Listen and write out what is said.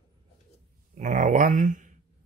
Mga 1.